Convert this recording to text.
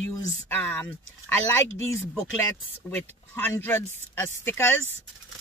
Use I like these booklets with hundreds of stickers.